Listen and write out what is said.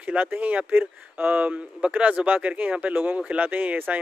खिलाते हैं या फिर बकरा ज़ुबा करके यहाँ पे लोगों को खिलाते हैं, ऐसा।